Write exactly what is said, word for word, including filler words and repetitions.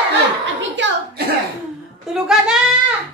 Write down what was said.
Video. Tulugan na!